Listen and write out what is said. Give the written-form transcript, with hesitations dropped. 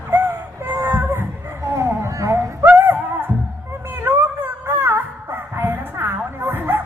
มีลูกหนึ่งอ่ะ ตกใจแล้วหนาวเนี่ย